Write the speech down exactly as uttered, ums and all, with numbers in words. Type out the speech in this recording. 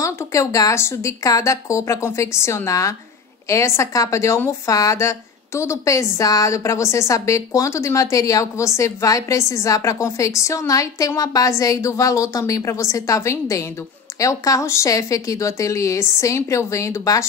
Quanto que eu gasto de cada cor para confeccionar essa capa de almofada, tudo pesado, para você saber quanto de material que você vai precisar para confeccionar e ter uma base aí do valor também para você tá vendendo. É o carro-chefe aqui do ateliê, sempre eu vendo bastante.